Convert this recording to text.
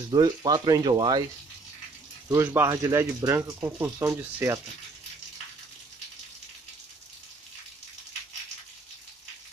4 Angel Eyes, 2 barras de LED branca com função de seta.